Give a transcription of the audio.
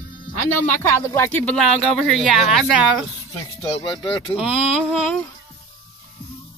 I know my car look like it belong over here, y'all. I know. It's fixed up right there, too. Mm-hmm.